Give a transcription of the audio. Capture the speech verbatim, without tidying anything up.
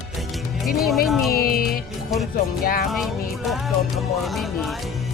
ที่นี่ไม่มีคนส่งยาไม่มีพวกโจรขโมยไม่มี